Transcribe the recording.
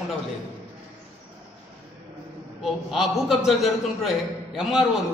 లేదు. ఆ భూ కబ్జాలు జరుగుతుంటే ఎంఆర్ఓలు.